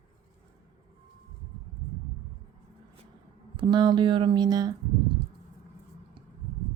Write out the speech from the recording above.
Bunu alıyorum yine.